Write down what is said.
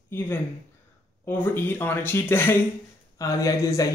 even overeat on a cheat day. The idea is that